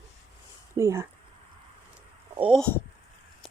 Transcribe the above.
นี่ค่ะ โอ้